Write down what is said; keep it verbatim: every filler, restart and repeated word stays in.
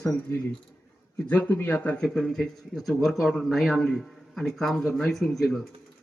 दिली की जर तुम्ही या तारखेपर्यंत हे याचं वर्क ऑर्डर नाही आणली आणि काम जर नाही सुरू केलं.